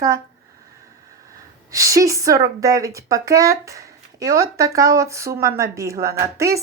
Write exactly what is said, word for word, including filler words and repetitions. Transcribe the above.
шість сорок дев'ять пакет. І от така от сума набігла на.